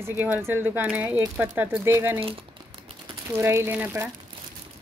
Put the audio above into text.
जैसे कि होलसेल दुकान है, एक पत्ता तो देगा नहीं, पूरा ही लेना पड़ा।